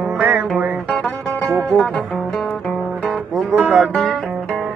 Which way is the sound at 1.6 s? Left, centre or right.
Centre.